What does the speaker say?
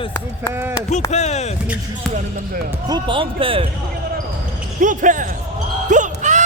Good pass. Good pass. 그는 줄 줄 아는 남자야. Good 바운드 패스. Good pass. Good.